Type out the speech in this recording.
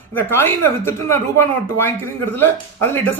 இந்த காயினை வித்துட்டு நான் ரூபா நோட்டு வாங்கிக்கிறேங்கிறதுல அதில்.